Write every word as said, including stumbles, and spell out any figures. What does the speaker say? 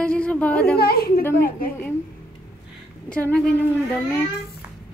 Kasi sa bada, damit mo, em. Sana ganyan yung damit.